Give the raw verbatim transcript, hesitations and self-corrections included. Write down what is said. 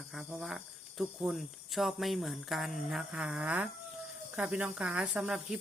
นะคะ เพราะว่าทุกคนชอบไม่เหมือนกันนะคะ ค่ะพี่น้องคะสำหรับคลิป